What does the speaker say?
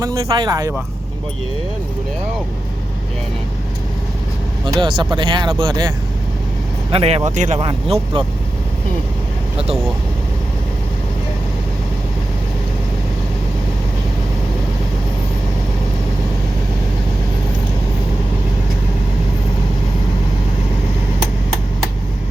มันมีไฟหลายอยู่บ่ มันบ่เย็นอยู่แล้ว แอร์นะ เหมือนเด้อสับปะแฮะระเบิดเด้ นั่นเด้บ่ติดแล้วมันยุบรถ ประตู